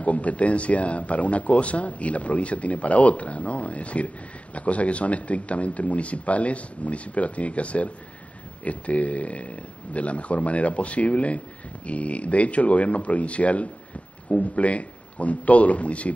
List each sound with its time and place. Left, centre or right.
0.0 s speech: left